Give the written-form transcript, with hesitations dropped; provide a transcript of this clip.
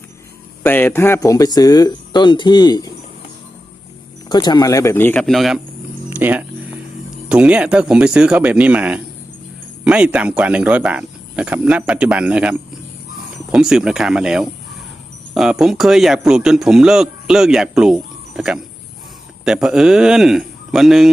แต่ถ้าผมไปซื้อต้นที่ เขาชำมาแล้วแบบนี้ครับพี่น้องครับ นี่ฮะ ถุงเนี้ยถ้าผมไปซื้อเขาแบบนี้มา ไม่ต่ำกว่า100 บาทนะครับณปัจจุบันนะครับ ผมสืบราคามาแล้ว ผมเคยอยากปลูกจนผมเลิกอยากปลูกนะครับ แต่เผอิญวันหนึ่ง